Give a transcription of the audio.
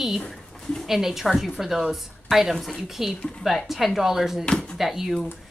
Keep, and they charge you for those items that you keep, but $10 that you